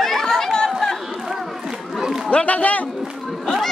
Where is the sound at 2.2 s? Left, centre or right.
Left.